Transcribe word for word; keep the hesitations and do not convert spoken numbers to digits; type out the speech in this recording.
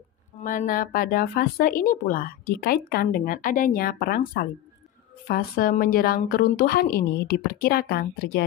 Mana pada fase ini pula dikaitkan dengan adanya Perang Salib. Fase menjelang keruntuhan ini diperkirakan terjadi.